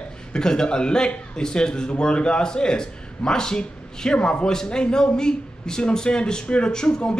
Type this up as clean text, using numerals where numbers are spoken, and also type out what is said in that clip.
Because the elect, it says, this is the word of God says, my sheep hear my voice and they know me. You see what I'm saying? The spirit of truth gonna be.